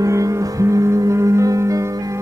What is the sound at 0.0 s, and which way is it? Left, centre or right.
Music, right.